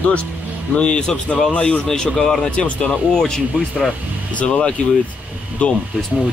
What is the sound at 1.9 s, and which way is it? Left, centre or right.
Speech, centre.